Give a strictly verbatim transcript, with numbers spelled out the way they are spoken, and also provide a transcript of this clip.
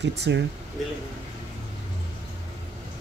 Sir. Dili.